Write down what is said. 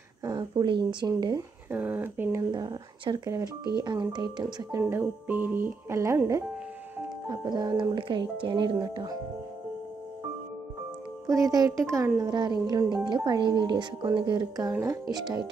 പുളിയിഞ്ചി ഉണ്ട്, പിന്നെന്താ ശർക്കര വരട്ടി, അങ്ങനത്തെ ഐറ്റംസൊക്കെ ഉണ്ട്, ഉപ്പേരി എല്ലാം ഉണ്ട്. അപ്പോൾ ഇതാ നമ്മൾ കഴിക്കാനിരുന്നു കേട്ടോ. പുതിയതായിട്ട് കാണുന്നവരാരെങ്കിലും ഉണ്ടെങ്കിൽ പഴയ വീഡിയോസൊക്കെ ഒന്ന് കയറി കാണുക. ഇഷ്ടമായിട്ട്.